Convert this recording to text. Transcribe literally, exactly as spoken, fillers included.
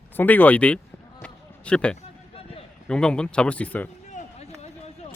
송대규와 이 대일 실패. 용병분 잡을 수 있어요.